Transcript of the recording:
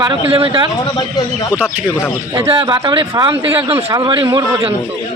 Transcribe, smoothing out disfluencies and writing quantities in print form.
12 kilometre. কোথার থেকে কোথা পর্যন্ত? এটা বাতাবাড়ি ফার্ম থেকে একদম শালবাড়ি মোড় পর্যন্ত।